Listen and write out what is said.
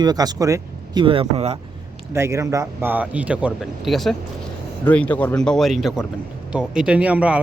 কীভাবে কাজ করে, কীভাবে আপনারা ডায়াগ্রামটা বা ইটা করবেন, ঠিক আছে, ড্রয়িংটা করবেন বা ওয়ারিংটা করবেন। তো এটা নিয়ে আমরা।